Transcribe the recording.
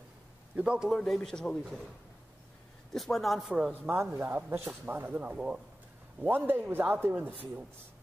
You're about to learn the Eibishter's holy Torah. This went on for a zman rav, meshach zman, I don't know how long. One day he was out there in the fields.